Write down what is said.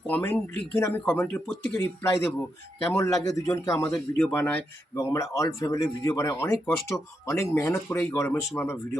Comment লিখবেন, আমি কমেন্টের প্রত্যেকে রিপ্লাই দেবো। কেমন লাগে দুজনকে আমাদের ভিডিও বানায় এবং আমরা all family video বানাই। অনেক কষ্ট, অনেক মেহনত করে এই গরমের সময় আমরা ভিডিও।